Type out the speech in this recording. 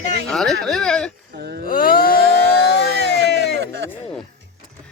อันนี้ อันนี้ โอ้ย โอ้